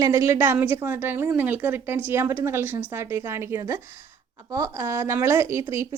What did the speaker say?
എന്തെങ്കിലും ഡാമേജ് ഒക്കെ വന്നിട്ടുണ്ടെങ്കിൽ നിങ്ങൾക്ക് റിട്ടേൺ ചെയ്യാൻ പറ്റുന്ന കളക്ഷൻസ് ആയിട്ട് ഈ കാണിക്കുന്നത്. അപ്പോൾ നമ്മൾ ഈ 3 പീസ്.